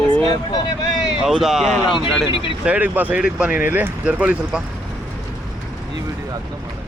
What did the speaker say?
ಹೌದಾ? ಸೈಡಿಗೆ ಬಾ, ಸೈಡಿಗೆ ಬಾ ನೀನು. ಇಲ್ಲಿ ಜರ್ಕೊಳ್ಳಿ ಸ್ವಲ್ಪ. ಈ ವಿಡಿಯೋ ಅದನ್ನ.